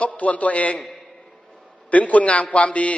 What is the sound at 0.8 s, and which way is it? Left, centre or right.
Speech, centre.